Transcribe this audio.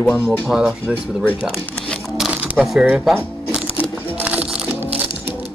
One more part after this with a recap. Porphyria part.